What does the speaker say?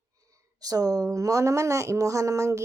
So mao naman na imuha naman.